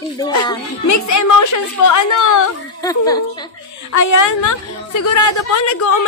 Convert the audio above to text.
Mixed emotions po, ano? Ayan, ma'am. Sigurado po, nag